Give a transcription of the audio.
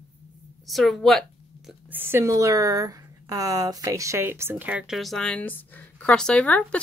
Sort of what similar face shapes and character designs cross over.